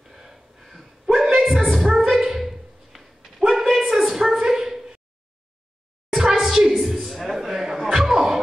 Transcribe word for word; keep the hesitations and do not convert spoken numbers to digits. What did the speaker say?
What makes us perfect? What makes us perfect? Is Christ Jesus. Come on.